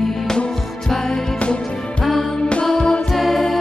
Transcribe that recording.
Nog twijfelt aan wat.